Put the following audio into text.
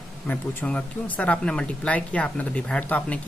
मैं पूछूंगा क्यों सर आपने मल्टीप्लाई किया, आपने तो डिवाइड तो आपने किया।